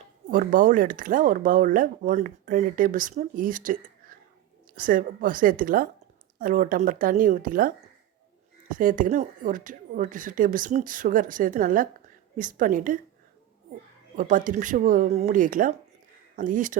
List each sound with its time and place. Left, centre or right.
0.3 s speech: right
8.7 s speech: right
14.2 s speech: right